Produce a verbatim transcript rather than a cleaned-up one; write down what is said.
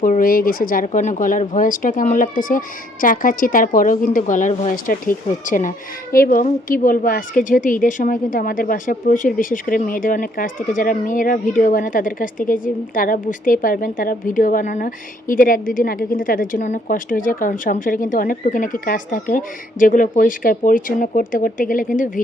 রয়ে গেছে, যার কারণে গলার ভয়েসটা কেমন লাগতেছে। চা খাচ্ছি তারপরেও কিন্তু গলার ভয়েসটা ঠিক হচ্ছে না। এবং কি বলবো, আজকে যেহেতু ঈদের সময় কিন্তু আমাদের বাসায় প্রচুর, বিশেষ করে মেয়েদের অনেক কাজ থেকে, যারা মেয়েরা ভিডিও বানায় তাদের কাছ থেকে যে তারা বুঝতেই পারবেন, তারা ভিডিও বানানো ঈদের এক দুদিন আগে কিন্তু তাদের জন্য অনেক কষ্ট হয়ে যায়, কারণ সংসারে কিন্তু অনেক টুকিটাকি কাজ থাকে যেগুলো পরিষ্কার পরিচ্ছন্ন করতে করতে গেলে কিন্তু।